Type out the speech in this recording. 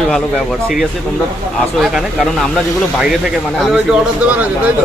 ভালো ব্যবহার, সিরিয়াসলি তোমরা আসো এখানে, কারণ আমরা যেগুলো বাইরে থেকে মানে আমি।